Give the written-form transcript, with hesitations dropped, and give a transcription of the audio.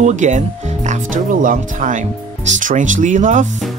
Again after a long time. Strangely enough,